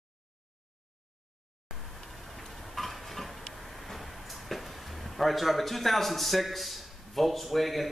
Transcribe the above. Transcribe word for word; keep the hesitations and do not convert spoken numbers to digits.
All right, so I have a two thousand six Volkswagen.